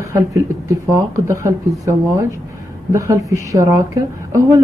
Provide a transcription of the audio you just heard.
دخل في الاتفاق، دخل في الزواج، دخل في الشراكة. هو.